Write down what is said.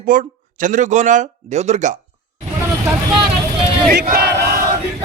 Report Chandru Gonal, Devadurga.